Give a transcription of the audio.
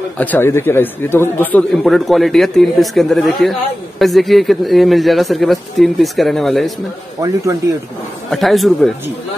अच्छा ये देखिए गाइस, ये तो दोस्तों इंपोर्टेड क्वालिटी है, 3 पीस के अंदर है। देखिए गाइस, देखिए कितने ये मिल जाएगा सर के पास, 3 पीस का रहने वाला है इसमें। ओनली 28 रुपए। 28 रुपए। जी।